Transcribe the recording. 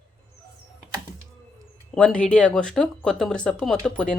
ಒಂದು ಹಿಡಿ ಆಗುವಷ್ಟು ಕೊತ್ತಂಬರಿ ಸೊಪ್ಪು ಮತ್ತು ಪುದೀನ.